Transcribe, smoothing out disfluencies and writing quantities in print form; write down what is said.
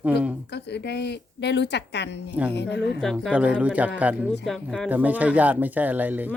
ก็คือได้รู้จักกันอย่างนี้ เรารู้จักกัน ก็เลยรู้จักกัน รู้จักกัน แต่ไม่ใช่ญาติไม่ใช่อะไรเลย